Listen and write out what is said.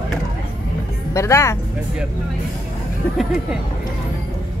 ¿Verdad? Es cierto.